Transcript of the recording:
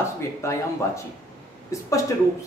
व्यक्तायाम वाची, स्पष्ट रूप।